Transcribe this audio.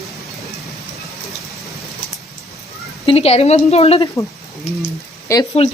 तिने कॅरीमधून तोडलं ते फुल. एक फुल.